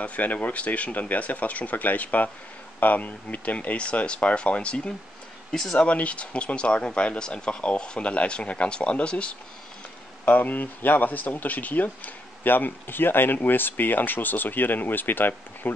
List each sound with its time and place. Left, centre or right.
0.0 s speech: left; by 5.8 s centre
5.8 s speech: left
10.2 s speech: left